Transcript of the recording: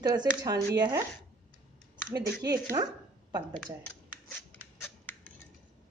तरह से छान लिया है। इसमें देखिए इतना पल्प बचा है।